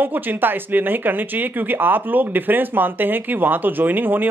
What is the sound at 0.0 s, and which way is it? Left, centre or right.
Speech, right.